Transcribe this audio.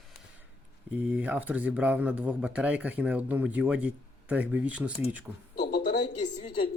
І автор зібрав на двох батарейках і на одному діоді та якби вічну свічку. То батарейки світять.